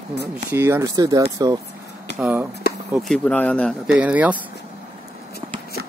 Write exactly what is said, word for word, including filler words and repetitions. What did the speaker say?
She understood that, so uh, we'll keep an eye on that. Okay, anything else?